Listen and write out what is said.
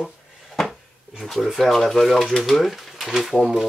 Je peux le faire à la valeur que je veux. Je prends mon